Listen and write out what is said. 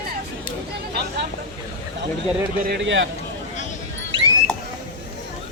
Rate घ्या, rate घ्या, rate घ्या.